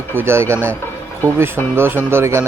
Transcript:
পূজা এখানে খুবই সুন্দর সুন্দর এখানে।